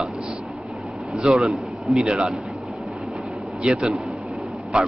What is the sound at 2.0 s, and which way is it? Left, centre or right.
Speech, centre.